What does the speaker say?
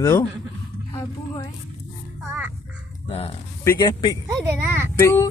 Tu. Nah, pig eh, pig. Ada nak. Pig.